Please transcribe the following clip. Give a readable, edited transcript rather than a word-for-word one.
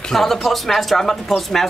Call the postmaster. I'm not the postmaster.